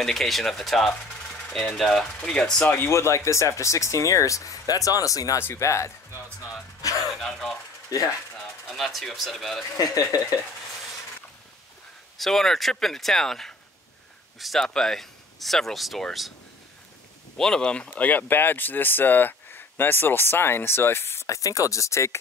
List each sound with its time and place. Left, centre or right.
0.0 s speech: centre
2.7 s speech: left
5.4 s speech: left
6.8 s a sound: left
7.1 s throat clearing: centre
8.6 s speech: centre
9.8 s speech: left
12.2 s speech: centre
17.4 s speech: centre; by 22.1 s left